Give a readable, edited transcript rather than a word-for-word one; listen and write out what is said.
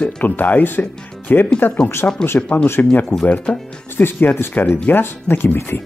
Τον τάισε και έπειτα τον ξάπλωσε πάνω σε μια κουβέρτα στη σκιά της καρυδιάς να κοιμηθεί.